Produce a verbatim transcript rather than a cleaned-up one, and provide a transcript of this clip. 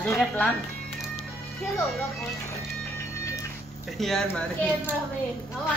શું કે પ્લાન? યાર મારે. કેમેરામેન.